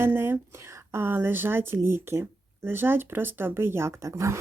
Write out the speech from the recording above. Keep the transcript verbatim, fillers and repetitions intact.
Мене лежать ліки. Лежать просто аби як, так би.